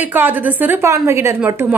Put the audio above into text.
பிடிக்காதது சிறுபான்மையினர் மட்டுமா?